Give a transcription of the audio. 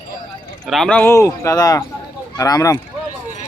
राम राम हो दादा, राम राम.